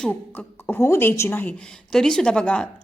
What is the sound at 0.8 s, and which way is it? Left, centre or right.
Speech, left.